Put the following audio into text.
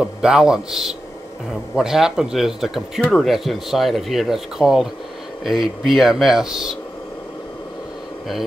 The balance, what happens is the computer that's inside of here, that's called a BMS, okay,